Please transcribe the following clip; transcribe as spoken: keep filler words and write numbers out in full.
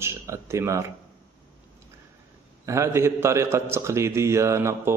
الثمار. هذه الطريقة التقليدية نقوم.